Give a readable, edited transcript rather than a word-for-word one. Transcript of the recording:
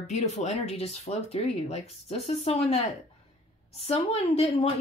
Beautiful energy just flow through you. Like, this is someone that someone didn't want